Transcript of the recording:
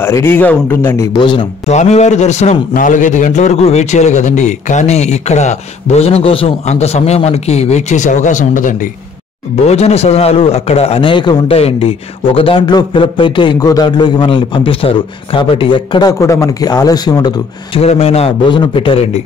రెడీగా ఉంటుందండి భోజనం. స్వామివారి దర్శనం 4-5 గంటల వరకు వెయిట్ చేయాలి కదండి. కానీ ఇక్కడ భోజనం కోసం అంత సమయం మనకి వెయిట్ చేసే అవకాశం ఉండదండి. భోజన సదనాలు అక్కడ అనేక ఉంటాయండి. ఒక దాంట్లో ఫిలప్ అయితే ఇంకో దాంట్లోకి మనల్ని పంపిస్తారు. కాబట్టి ఎక్కడా కూడా మనకి ఆలస్యం ఉండదు. రుచికరమైన భోజనం పెట్టారండి.